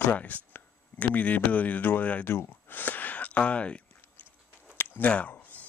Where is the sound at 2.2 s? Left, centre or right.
Left.